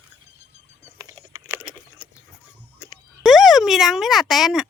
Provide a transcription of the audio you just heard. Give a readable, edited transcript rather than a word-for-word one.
มีดังไหมล่ะแตนอะ